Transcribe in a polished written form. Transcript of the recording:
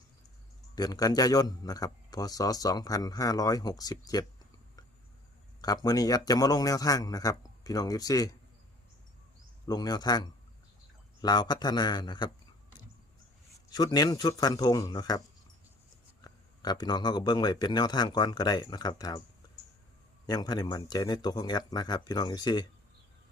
เดือนกันยายนนะครับพศ 2567 ครับมื้อนี้แอดจะมาลงแนวทางนะครับ พี่น้อง FC ลงแนวทาง ลาวพัฒนานะครับ ชุดเน้นชุดฟันธงนะครับ ครับพี่น้องเขาก็เบิ้งไว้เป็นแนวทางก่อนก็ได้นะครับถ้า ยังพันในมั่นใจในตัวของแอดนะครับ พี่น้อง FC